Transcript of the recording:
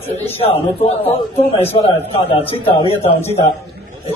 Jā, nu to mēs varētu kādā citā vietā un citā.